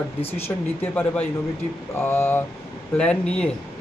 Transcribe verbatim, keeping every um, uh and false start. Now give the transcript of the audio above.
Decision নিতে পারে বা ইনোভেটিভ প্ল্যান নিয়ে।